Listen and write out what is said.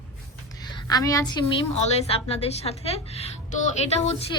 আমি আছি মিম, অলওয়েজ আপনাদের সাথে। তো এটা হচ্ছে